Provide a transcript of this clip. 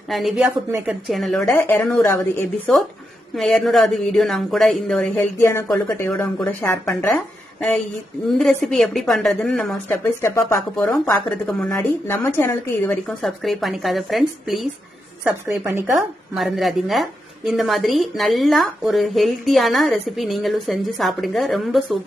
Nivea food maker சேனலோட 200வது episode, 200வது video நான் கூட இந்த ஒரு ஹெல்த்தியான கொழுக்கட்டையோட உங்க கூட ஷேர் பண்றேன். இந்த ரெசிபி எப்படி பண்றதுன்னு நம்ம ஸ்டெப் பை ஸ்டெப்பா பார்க்க போறோம். பாக்குறதுக்கு முன்னாடி நம்ம சேனலுக்கு இது வரைக்கும் சப்ஸ்கிரைப் பண்ணிக்காத friends please subscribe பண்ணிக்க மறந்துடாதீங்க. இந்த மாதிரி நல்லா ஒரு ஹெல்த்தியான ரெசிபி நீங்களும் செஞ்சு சாப்பிடுங்க. ரொம்ப